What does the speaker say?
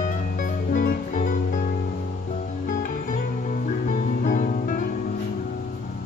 (no speech)